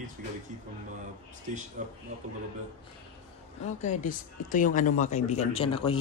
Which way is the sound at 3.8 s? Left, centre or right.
Left.